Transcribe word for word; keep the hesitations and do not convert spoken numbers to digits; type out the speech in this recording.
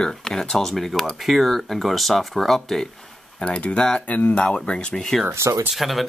And it tells me to go up here and go to software update. And I do that, and now it brings me here. So it's kind of an